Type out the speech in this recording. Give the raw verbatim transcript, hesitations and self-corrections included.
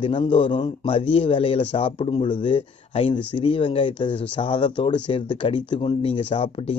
தினந்தோறும் மதிய வேளையில் சாப்பிடும் பொழுது ஐந்து சிறிய வெங்காயத்தை சாதத்தோடு சேர்த்து கடித்து கொண்டு நீங்கள் சாப்பிட்டீங்க.